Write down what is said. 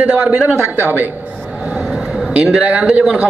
দেওয়ার বিধানও থাকতে হবে। ইন্দিরা গান্ধী যখন